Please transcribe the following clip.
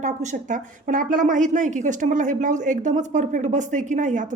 टाकू शकता. पण आपल्याला माहीत नाही की कस्टमरला हे ब्लाऊज एकदमच परफेक्ट बसते की नाही. आता.